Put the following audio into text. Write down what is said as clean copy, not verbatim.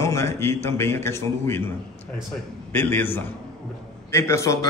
Né? E também a questão do ruído, né? É isso aí. Beleza. Bem, pessoal do